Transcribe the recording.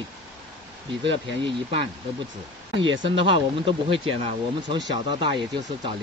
比这个便宜一半都不止。野生的话，我们都不会捡了，我们从小到大也就是找。